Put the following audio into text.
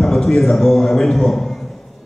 About 2 years ago, I went home.